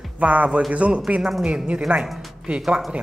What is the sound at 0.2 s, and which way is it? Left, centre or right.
Speech, right.